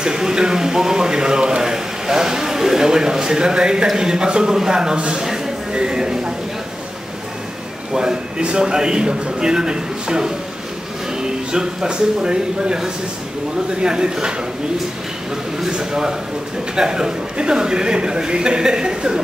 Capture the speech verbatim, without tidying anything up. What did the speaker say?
Se frustren un poco porque no lo van a ver, ¿tá? Pero bueno, se trata de esta y de paso contanos eh, cuál. Eso ahí tiene una inscripción. Y yo pasé por ahí varias veces y como no tenía letras para mí, no, no le sacaba la foto. Claro, esto no tiene letra. Esto no.